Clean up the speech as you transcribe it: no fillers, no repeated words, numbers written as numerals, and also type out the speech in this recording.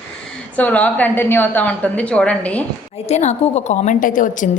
So vlog continue అవుతూ ఉంటుంది చూడండి. అయితే నాకు ఒక కామెంట్ అయితే వచ్చింది.